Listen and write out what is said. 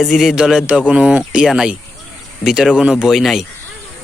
Yazidi দলের তো কোনো ইয়া নাই, ভিতরে কোনো বই নাই।